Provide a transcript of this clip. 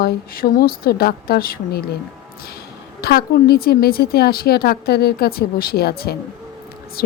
সমস্ত ডাক্তার শুনিলেন। ঠাকুর নিচে মেঝেতে আসিয়া ডাক্তারের কাছে বসিয়াছেন।